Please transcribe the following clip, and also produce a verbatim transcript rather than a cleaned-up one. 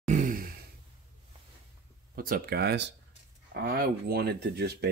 What's up, guys? I wanted to just